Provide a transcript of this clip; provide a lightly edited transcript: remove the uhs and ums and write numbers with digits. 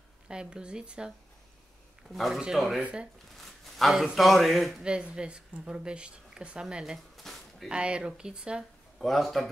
Ai bluziță cu Ajutoare. Mărgeluțe. Ajutoare! Vezi, vezi cum vorbești, că mele. Ai rochiță. Cu asta.